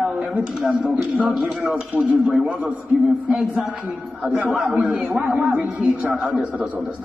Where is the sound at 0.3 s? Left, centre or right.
Centre.